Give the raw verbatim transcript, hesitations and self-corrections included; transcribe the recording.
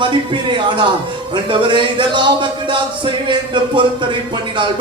மதிப்பீரே. ஆனால் ஆண்டவரே, இதெல்லாம் உமக்கு நான் செய்வேன் என்று பொருத்தனை பண்ணினால்.